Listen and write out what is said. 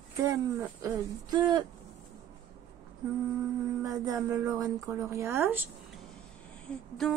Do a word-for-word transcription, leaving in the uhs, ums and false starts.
Thème de Madame Lorraine Coloriage. Donc,